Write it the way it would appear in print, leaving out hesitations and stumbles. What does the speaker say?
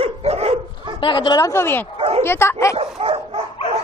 Espera, que te lo lanzo bien. Quieta.